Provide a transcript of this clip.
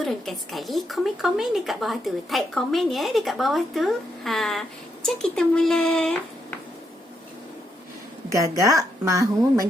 Turunkan sekali komen-komen dekat bawah tu. Type komen ya dekat bawah tu. Ha, jom kita mula. Gagak mahu.